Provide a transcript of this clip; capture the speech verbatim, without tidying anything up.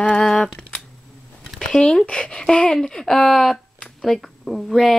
Uh, pink and, uh, like red.